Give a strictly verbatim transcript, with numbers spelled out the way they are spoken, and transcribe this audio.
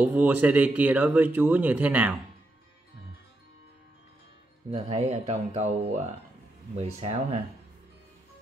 Vua Sê-đê-kia đối với Chúa như thế nào? Chúng ta thấy ở trong câu mười sáu ha.